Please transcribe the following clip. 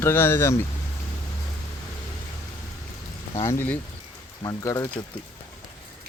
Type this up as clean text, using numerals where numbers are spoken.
ചമ്പി handle മഡ്ഗാർഡൊക്കെ ചെത്ത്.